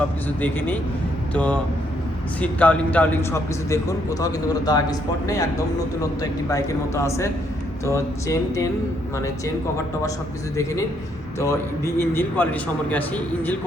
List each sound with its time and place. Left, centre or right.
1.3 s a man's voice: centre
11.3 s a man's voice: centre